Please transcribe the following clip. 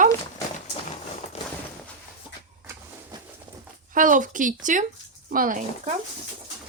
Hello Kitty. Маленька.